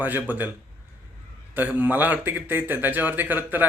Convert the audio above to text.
भाजपबद्दल. तर मला वाटतं की ते त्याच्यावरती खरं तर.